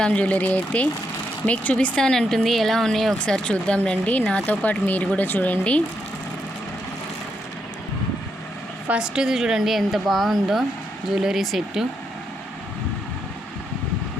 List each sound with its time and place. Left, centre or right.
0.0 s speech: centre
2.0 s a woman's voice: centre
3.2 s speech: centre
4.4 s speech: left
8.9 s a woman's voice: centre